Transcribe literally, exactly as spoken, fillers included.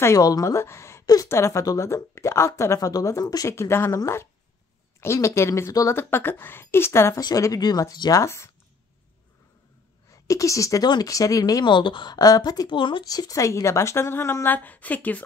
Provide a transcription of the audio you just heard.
Sayı olmalı. Üst tarafa doladım. Bir de alt tarafa doladım. Bu şekilde hanımlar ilmeklerimizi doladık. Bakın iç tarafa şöyle bir düğüm atacağız. İki şişte de on ikişer ilmeğim oldu. Ee, patik burnu çift sayı ile başlanır hanımlar. sekiz,